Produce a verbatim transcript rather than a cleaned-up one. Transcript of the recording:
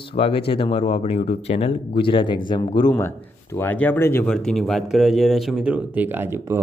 સ્વાગત છે તમારું આપણી YouTube channel Gujarat exam ગુરુમાં. તો આજે આપણે જે ભરતીની વાત કરવા જઈ રહ્યા છીએ મિત્રો, તે આજે.